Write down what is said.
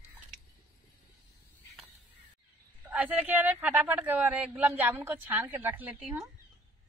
तो ऐसे देखिए मैंने फटाफट गुलाब जामुन को छान के रख लेती हूँ।